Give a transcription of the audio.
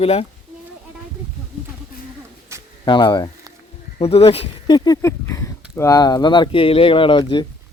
കാണാതെ മുത്തു ആ എന്നാ നടക്കി ഇതിലേ ഇടവച്ച്.